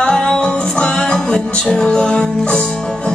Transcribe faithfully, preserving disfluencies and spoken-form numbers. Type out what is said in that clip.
Mouth, my winter lungs.